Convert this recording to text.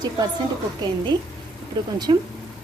60% cook అయింది. ఇప్పుడు కొంచెం